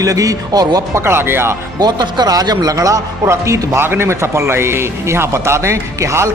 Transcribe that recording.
लगी और वह पकड़ा गया। गौ तस्कर आजम लंगड़ा और अतीत भागने में सफल रहे। यहाँ बता दें कि हाल।